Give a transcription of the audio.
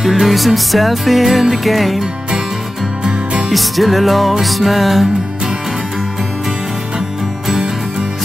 To lose himself in the game, he's still a lost man.